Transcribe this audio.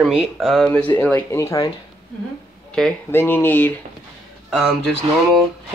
Meat, is it in like any kind? Mm-hmm. Okay, then you need just normal.